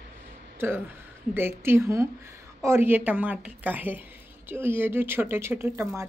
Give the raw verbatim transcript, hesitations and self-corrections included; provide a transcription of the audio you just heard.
तो देखती हूँ। और ये टमाटर का है, जो ये जो छोटे छोटे टमाटर।